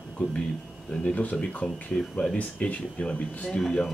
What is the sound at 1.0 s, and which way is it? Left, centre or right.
Speech, left.